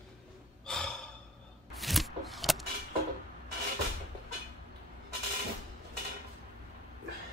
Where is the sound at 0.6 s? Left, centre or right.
Centre.